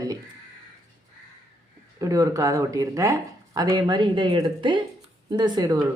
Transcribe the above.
இப்படி ஒரு காதை ஒட்டிருங்க. அதே மாதிரி இதை எடுத்து இந்த சைடு ஒரு.